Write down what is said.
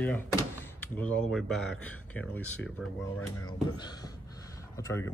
It goes all the way back. Can't really see it very well right now, but I'll try to get